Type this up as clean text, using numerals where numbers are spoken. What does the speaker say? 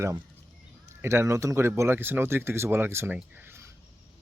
গ্রাম। এটা নতুন করে বলার কিছু না, অতিরিক্ত কিছু বলার কিছু নাই।